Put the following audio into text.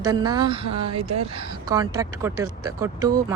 ಅದನ್ನು ಇದರ್ ಕಾಂಟ್ರಾಕ್ಟ್ ಕೊಟ್ಟು.